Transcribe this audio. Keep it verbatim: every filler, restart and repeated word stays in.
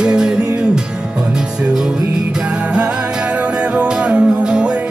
Here with you until we die. I don't ever wanna run away.